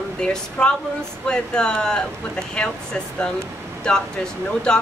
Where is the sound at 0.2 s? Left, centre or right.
Centre.